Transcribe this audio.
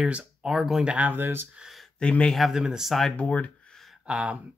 Are going to have those. They may have them in the sideboard.